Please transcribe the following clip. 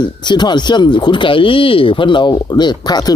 คิดฮอดเซียนขุนไก่ดิ เพิ่นเอาเลขพระธุ